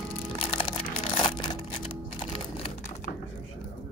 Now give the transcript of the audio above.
(no speech)